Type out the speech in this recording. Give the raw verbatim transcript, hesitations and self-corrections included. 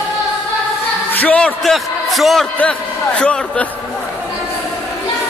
В шортах, в шортах, в шортах.